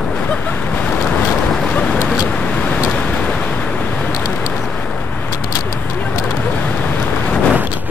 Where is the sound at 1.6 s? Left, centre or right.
Left.